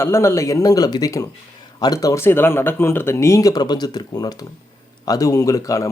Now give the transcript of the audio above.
நல்ல நல்ல எண்ணங்களை விதைக்கணும். அடுத்த வருஷம் இதெல்லாம் நடக்கணுன்றதை நீங்கள் பிரபஞ்சத்திற்கு உணர்த்தணும். அது உங்களுக்கான.